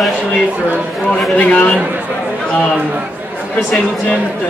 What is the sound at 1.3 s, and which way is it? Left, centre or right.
Speech, left.